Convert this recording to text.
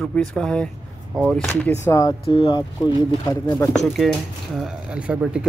Rupees का है। और इसी के साथ आपको ये दिखा देते हैं बच्चों के अल्फ़ाबेटिकल।